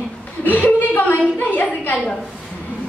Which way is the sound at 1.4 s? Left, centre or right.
Left.